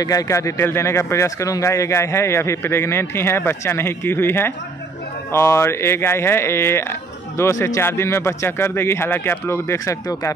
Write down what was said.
गाय का डिटेल देने का प्रयास करूंगा। ये गाय है, ये अभी प्रेग्नेंट ही है, बच्चा नहीं की हुई है। और ये गाय है, ये 2 से 4 दिन में बच्चा कर देगी। हालांकि आप लोग देख सकते हो।